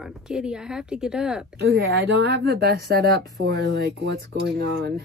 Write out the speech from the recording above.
Kitty, I have to get up. Okay, I don't have the best setup for like what's going on.